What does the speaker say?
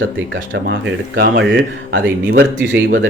கஷ்டமாக எடுக்காமல் அதை நிவர்த்தி செய்வதற்கு.